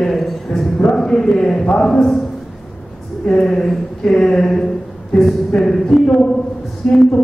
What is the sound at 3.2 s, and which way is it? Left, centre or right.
A man's voice, centre.